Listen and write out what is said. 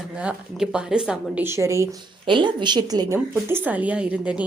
இங்கே பாரு சாமுண்டீஸ்வரி, எல்லா விஷயத்துலையும் புத்திசாலியாக இருந்த நீ.